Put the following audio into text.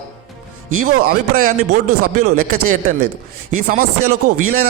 EO అభిప్రాయాన్ని board సభ్యులు లెక్క చేయటం లేదు. ఈ సమస్యలకు వీలైన